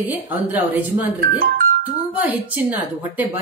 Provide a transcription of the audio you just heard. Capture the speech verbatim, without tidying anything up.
ಅಂದ್ರೆ ಅವ್ರ ಯಜಮಾನರಿಗೆ ತುಂಬಾ ಹೆಚ್ಚಿನ ಅದು ಹೊಟ್ಟೆ.